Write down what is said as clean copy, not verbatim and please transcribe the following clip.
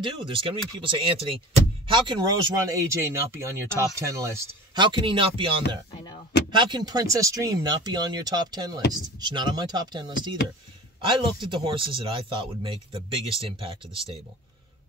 Do. There's going to be people say, Anthony, how can Rose Run AJ not be on your top 10 list? How can he not be on there? I know. How can Princess Dream not be on your top 10 list? She's not on my top 10 list either. I looked at the horses that I thought would make the biggest impact to the stable.